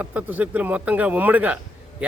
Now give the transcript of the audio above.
మతత్వ శక్తులు మొత్తంగా ఉమ్మడిగా.